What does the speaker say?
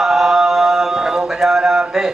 सर्वोपचारार्थे।